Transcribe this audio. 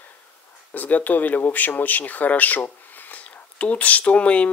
Изготовили, в общем, очень хорошо. Тут что мы имеем?